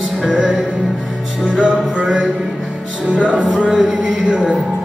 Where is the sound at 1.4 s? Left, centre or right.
Centre.